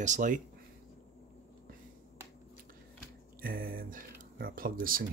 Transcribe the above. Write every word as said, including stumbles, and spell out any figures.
S Lite, and I'm gonna plug this in.